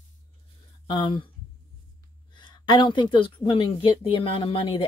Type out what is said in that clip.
I don't think those women get the amount of money that